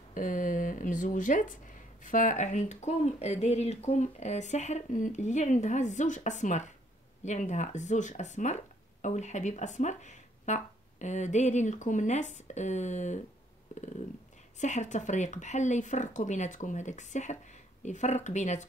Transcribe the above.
مزوجات، فعندكم دايرين لكم سحر اللي عندها الزوج اسمر، اللي عندها الزوج اسمر أو الحبيب اسمر، فدايرين لكم ناس سحر تفريق، بحال يفرقوا بيناتكم، هذاك السحر يفرق بيناتكم.